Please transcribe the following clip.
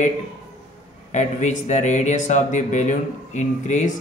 At which the radius of the balloon increase.